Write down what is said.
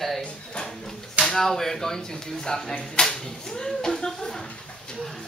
Okay. So now we're going to do some activities.